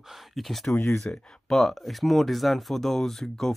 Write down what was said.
You can still use it, but it's more designed for those who go